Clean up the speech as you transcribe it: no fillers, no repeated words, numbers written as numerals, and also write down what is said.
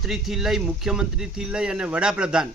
લઈ મુખ્યમંત્રીથી લઈ અને વડાપ્રધાન.